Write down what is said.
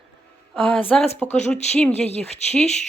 А зараз покажу, чим я їх чищу.